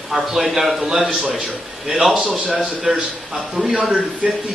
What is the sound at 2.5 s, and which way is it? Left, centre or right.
Speech, right.